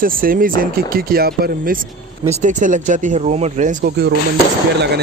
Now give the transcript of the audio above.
Semi Zen की kick यहाँ पर मिस्टेक से लग जाती है रोमन रेंस को, क्योंकि रोमन ने स्पीयर लगाने।